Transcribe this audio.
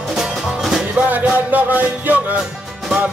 Ich war grad noch ein Junge.